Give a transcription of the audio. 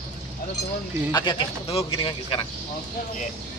Oke. Oke, oke. Tunggu kukirimkan ki sekarang. Iya.